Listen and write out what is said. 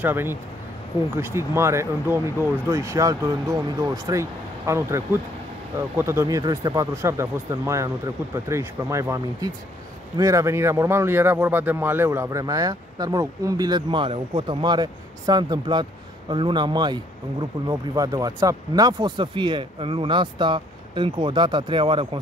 A venit cu un câștig mare în 2022 și altul în 2023, anul trecut. Cotă de 1347 a fost în mai anul trecut, pe 13 mai, vă amintiți. Nu era venirea mormanului, era vorba de maleu la vremea aia, dar mă rog, un bilet mare, o cotă mare s-a întâmplat în luna mai în grupul meu privat de WhatsApp. N-a fost să fie în luna asta, încă o dată, a treia oară.